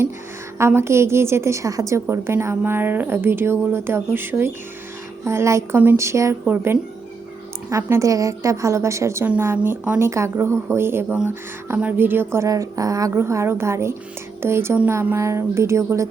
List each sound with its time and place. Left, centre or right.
0.6 s a woman's voice: right
6.4 s speech: right
7.7 s a woman's voice: right
12.5 s a woman's voice: right